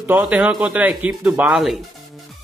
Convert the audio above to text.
Tottenham contra a equipe do Burnley.